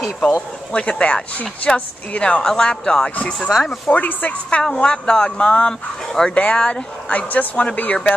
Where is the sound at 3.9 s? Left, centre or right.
Left.